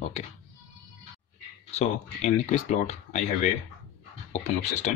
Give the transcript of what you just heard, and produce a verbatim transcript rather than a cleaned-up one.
Okay. So in Nyquist plot I have a open loop system.